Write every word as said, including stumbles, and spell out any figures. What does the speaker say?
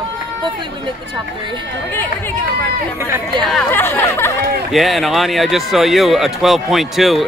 Hopefully we make the top three. We're gonna, we're gonna give them a run for their money. Yeah. Yeah, and Alani, I just saw you a twelve point two.